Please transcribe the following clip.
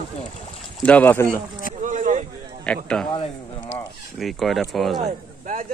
দাও বা ফেল দাও একটা, এই কয়টা পাওয়া যায়।